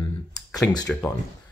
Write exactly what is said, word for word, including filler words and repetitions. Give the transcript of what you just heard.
Cling strip on.